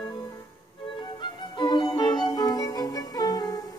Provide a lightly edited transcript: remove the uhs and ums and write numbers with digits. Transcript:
(no speech)